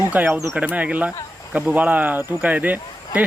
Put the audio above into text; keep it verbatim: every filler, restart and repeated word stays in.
ತೂಕ ಯಾವುದು ಕಡಿಮೆ ಆಗಿಲ್ಲ. ಕಬ್ಬು ಭಾಳ ತೂಕ ಇದೆ. ಟೇಸ್ಟ್.